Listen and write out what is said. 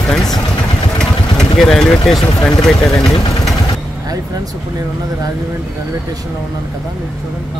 Friends. అందుకే railway station front పెట్టారండి. Hi friends, ఇప్పుడు నేను ఉన్నది రాజమండ్రి రైల్వే స్టేషన్లో ఉన్నాను కదా. మీరు చూడండి.